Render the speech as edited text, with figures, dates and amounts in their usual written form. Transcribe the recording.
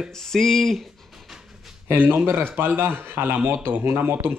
Sí, el nombre respalda a la moto, una moto un